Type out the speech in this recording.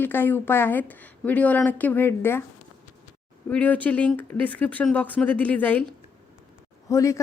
काही उपाय आहेत. व्हिडिओला नक्की भेट द्या. व्हिडिओची लिंक डिस्क्रिप्शन बॉक्समध्ये दिली जाईल. होलिका.